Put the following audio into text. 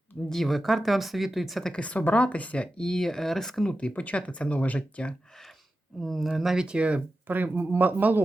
Діви, карти вам совітують все-таки собратися і рискнути, і почати це нове життя. Навіть при малому.